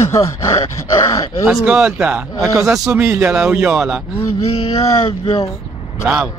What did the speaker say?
Ascolta, a cosa assomiglia la uiola? Un gatto. Bravo.